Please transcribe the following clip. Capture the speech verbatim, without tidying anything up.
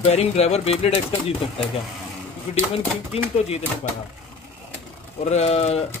Bearing driver Beyblade x का जीत सकता है क्या? क्योंकि demon king king तो जीत नहीं पाया। और।